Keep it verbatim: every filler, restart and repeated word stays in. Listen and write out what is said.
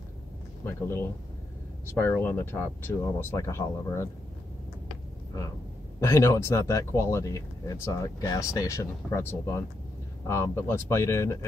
Like a little spiral on the top too, almost like a challah bread. Um, I know it's not that quality. It's a gas station pretzel bun. Um, but let's bite in.